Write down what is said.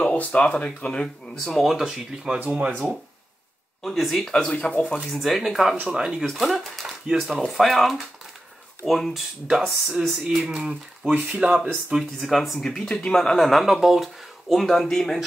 Auch Starterdeck drin, ist immer unterschiedlich, mal so, mal so. Und ihr seht, also ich habe auch von diesen seltenen Karten schon einiges drin. Hier ist dann auch Feierabend. Und das ist eben, wo ich viele habe, ist durch diese ganzen Gebiete, die man aneinander baut, um dann dementsprechend